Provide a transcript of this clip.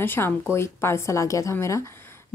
शाम को एक पार्सल आ गया था मेरा।